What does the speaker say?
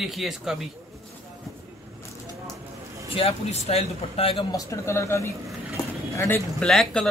देखिए इसका भी जयपुरी स्टाइल दुपट्टा आएगा, मस्टर्ड कलर का भी एंड एक ब्लैक कलर।